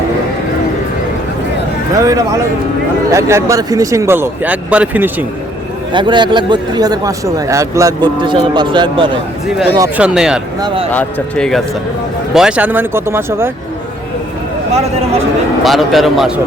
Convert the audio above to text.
একবারে ফিনিশিং বলো, একবারে ফিনিশিং। একবারে 1,32,500 ভাই। 1,32,500 একবারে? জি ভাই। কোনো অপশন নেই আর? না ভাই। আচ্ছা ঠিক আছে। বয়স আনুমানিক কত মাস হবে? 12-13 মাস হবে। 12-13 মাস হবে।